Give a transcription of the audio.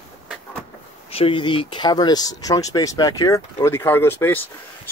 Show you the cavernous trunk space back here, or the cargo space.